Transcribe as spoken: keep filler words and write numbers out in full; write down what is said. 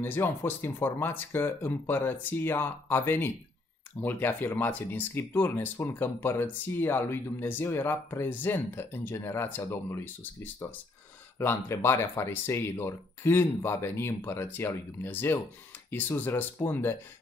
Dumnezeu am fost informați că împărăția a venit. Multe afirmații din Scripturi ne spun că împărăția lui Dumnezeu era prezentă în generația Domnului Iisus Hristos. La întrebarea fariseilor când va veni împărăția lui Dumnezeu, Iisus răspunde: